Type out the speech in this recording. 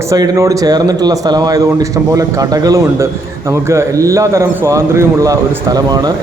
സൈഡിനോട് ചേർന്നിട്ടുള്ള സ്ഥലമായതുകൊണ്ട് ഇഷ്ടംപോലെ കടകളുമുണ്ട്. നമുക്ക് എല്ലാതരം സ്വാതന്ത്ര്യവുമുള്ള ഒരു സ്ഥലമാണ്.